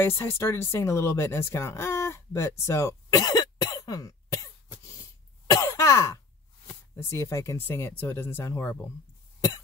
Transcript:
I started to sing a little bit and it's kind of, but so, let's see if I can sing it so it doesn't sound horrible.